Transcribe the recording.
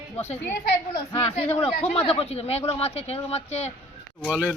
বসে, হ্যাঁ, সেগুলো খুব মারধর করছিল, মেয়েগুলো মারছে, ছেলেগুলো মারছে। ওয়ালের।